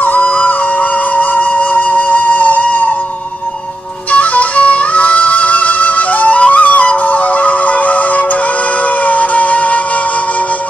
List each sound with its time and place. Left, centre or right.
0.0 s flute: left
4.1 s music: left